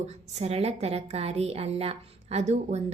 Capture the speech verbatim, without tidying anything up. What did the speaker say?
ಸರಳ ತರಕಾರಿ ಅಲ್ಲ, ಅದು ಒಂದು.